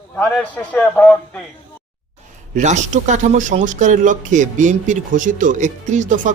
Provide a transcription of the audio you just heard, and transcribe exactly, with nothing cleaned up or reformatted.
ধানের শীষে ভোট দিন। রাষ্ট্র কাঠামো সংস্কারের লক্ষ্যে বিএনপির ঘোষিত একত্রিশ দফা।